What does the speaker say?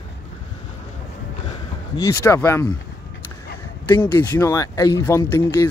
You used to have dinghies, you know, like Avon dinghies.